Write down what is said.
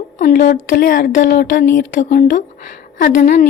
ಒಂದು ಲೋಟದಲ್ಲಿ ಅರ್ಧ ಲೋಟ ನೀರು ತಗೊಂಡು ಅದನ್ನು.